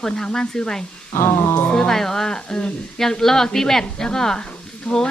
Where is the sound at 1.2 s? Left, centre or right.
Left.